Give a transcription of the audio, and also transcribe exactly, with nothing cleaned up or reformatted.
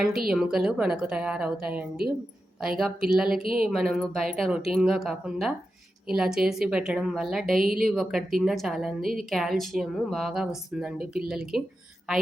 ఎముకలు మనకు తయారవుతాయండి. పైగా పిల్లలకి మనము బయట రొటీన్గా కాకుండా ఇలా చేసి పెట్టడం వల్ల డైలీ ఒకటి తిన్నా చాలండి. ఇది కాల్షియము బాగా వస్తుందండి పిల్లలకి.